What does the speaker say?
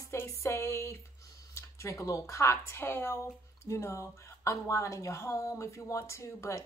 Stay safe. Drink a little cocktail, you know, unwind in your home if you want to. But